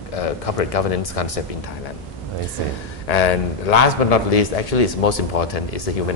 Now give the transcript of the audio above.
corporate governance concept in Thailand. I see. And last but not least, actually, it's most important is the human.